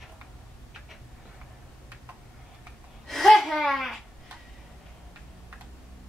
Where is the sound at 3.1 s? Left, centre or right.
Centre.